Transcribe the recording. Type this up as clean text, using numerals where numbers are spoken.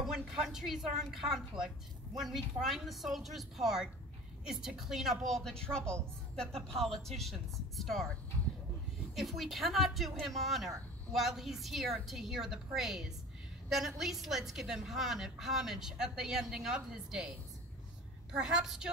When countries are in conflict, when we find the soldier's part is to clean up all the troubles that the politicians start. If we cannot do him honor while he's here to hear the praise, then at least let's give him homage at the ending of his days. Perhaps just